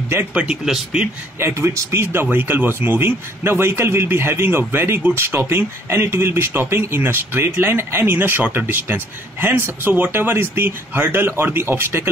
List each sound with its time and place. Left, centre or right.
0.3 s speech: centre
1.4 s a man's voice: right